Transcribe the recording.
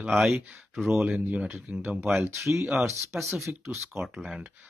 to role in United Kingdom, while 3 are specific to Scotland.